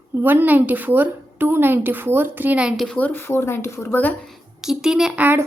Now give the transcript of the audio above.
194, 294, 394, 494. बघा कितीने ॲड.